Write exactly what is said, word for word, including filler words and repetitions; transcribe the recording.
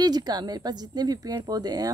का, मेरे पास जितने भी पेड़ पौधे हैं।